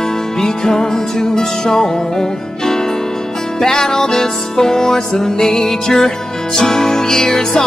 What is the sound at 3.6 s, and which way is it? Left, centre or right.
Music, centre.